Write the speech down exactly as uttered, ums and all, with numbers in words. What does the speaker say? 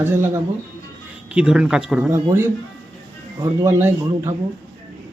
কাজে লাগাবো। কি ধরনের কাজ করবেন? আমরা গরিব, ঘর দুয়ার নাই, ঘর উঠাবো।